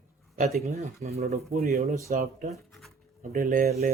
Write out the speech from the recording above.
பார்த்தீங்களா, நம்மளோட பூரி எவ்வளோ சாஃப்டாக அப்படியே லேயர்.